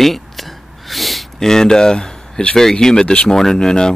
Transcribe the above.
And it's very humid this morning, and